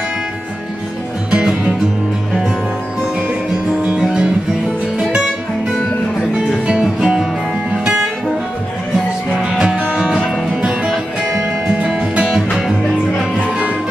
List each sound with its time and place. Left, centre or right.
1.3 s music: centre
3.8 s music: centre
9.4 s music: centre